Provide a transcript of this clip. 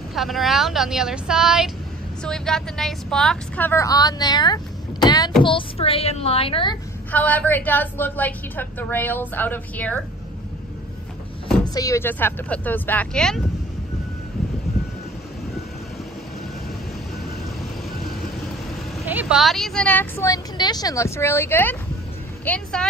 Coming around on the other side. So we've got the nice box cover on there and full spray and liner. However, it does look like he took the rails out of here. So you would just have to put those back in. Okay, body's in excellent condition. Looks really good. Inside,